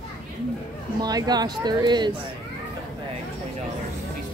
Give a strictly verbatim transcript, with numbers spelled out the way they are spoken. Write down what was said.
My gosh, there is. Bag, twenty dollars.